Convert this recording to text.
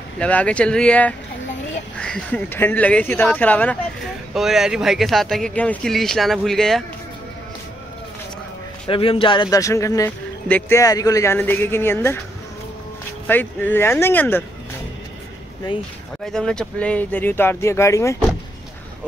लगा आगे चल रही है, ठंड लग रही है, इसकी तबीयत खराब है ना। और यार भाई के साथ है क्योंकि हम इसकी लीश लाना भूल गए हैं। और अभी हम जा रहे हैं दर्शन करने, देखते हैं यारी को ले जाने देंगे कि नहीं अंदर। भाई ले जाने देंगे अंदर? नहीं भाई, तो हमने चप्पलें इधर ही उतार दिया गाड़ी में।